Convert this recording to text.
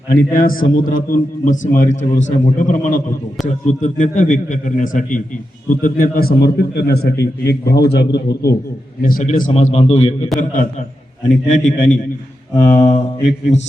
आणि त्या समुद्रातून मत्स्यमारीचा व्यवसाय मोठ्या प्रमाणात होतो. कृतज्ञता व्यक्त करण्यासाठी, कृतज्ञता समर्पित करण्यासाठी एक भाव जागृत होतो आणि सगळे समाज बांधव एकत्र करतात आणि त्या ठिकाणी एक उत्सव.